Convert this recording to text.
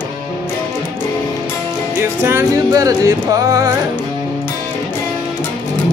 It's time you better depart.